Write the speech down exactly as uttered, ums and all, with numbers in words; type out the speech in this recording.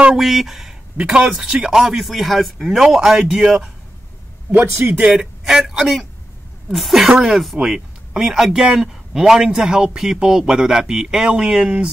We? Because she obviously has no idea what she did. And, I mean, seriously. I mean, again, wanting to help people, whether that be aliens,